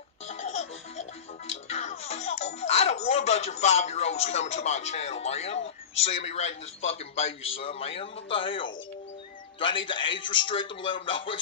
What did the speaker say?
I don't want a bunch of 5-year-olds coming to my channel, man. Seeing me ragging this fucking baby son, man. What the hell? Do I need to age restrict them, let them know?